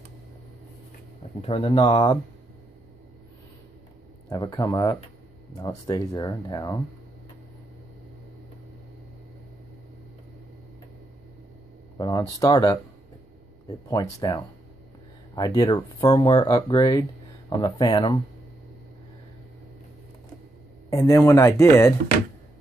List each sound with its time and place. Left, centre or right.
1.4 s speech: left
4.3 s speech: centre
12.0 s speech: centre
13.8 s speech: centre
20.9 s speech: centre